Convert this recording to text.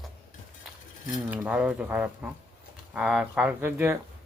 ভালো হয়েছে, খারাপ না। আর কালকে যে।